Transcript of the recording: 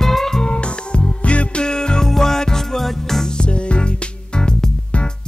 You better watch what you say.